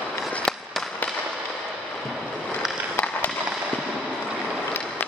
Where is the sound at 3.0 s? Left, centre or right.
Left.